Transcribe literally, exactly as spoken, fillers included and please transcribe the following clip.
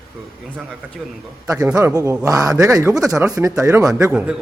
그 영상 아까 찍었는 거. 딱 영상을 보고 와, 내가 이거보다 잘할 수는 있다 이러면 안 되고. 안 되고.